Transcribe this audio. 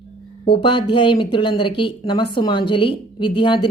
ఉపాధ్యాయ మిత్రులందరికీ నమస్సుమాంజలి. విద్యార్థిని.